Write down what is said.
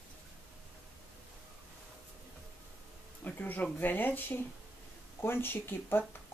Утюжок горячий, кончики под.